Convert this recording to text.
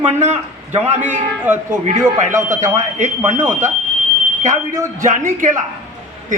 म्हणणं, जेव्हा आम्ही तो व्हिडिओ पाहिला होता तेव्हा एक म्हणणं होतं की हा व्हिडिओ ज्यांनी केला ते.